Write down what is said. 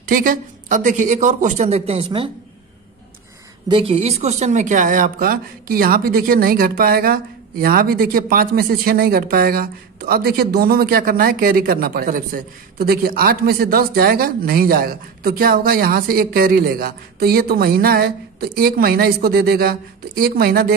ठीक है, अब देखिए एक और क्वेश्चन देखते हैं इसमें। देखिए इस क्वेश्चन में क्या है आपका कि यहाँ भी देखिए नहीं घट पाएगा, यहाँ भी देखिए 5 में से 6 नहीं घट पाएगा। तो अब देखिए दोनों में क्या करना है, कैरी करना पड़ेगा तरफ से। तो देखिए 8 में से 10 जाएगा नहीं जाएगा, तो क्या होगा यहाँ से एक कैरी लेगा, तो ये तो महीना है तो एक महीना इसको दे देगा, तो एक महीना।